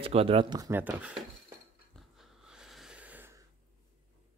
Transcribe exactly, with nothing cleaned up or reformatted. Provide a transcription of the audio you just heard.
Квадратных метров.